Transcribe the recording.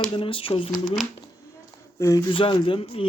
Denemesi çözdüm bugün. Güzeldi.